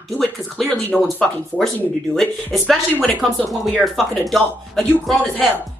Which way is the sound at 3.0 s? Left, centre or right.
Centre.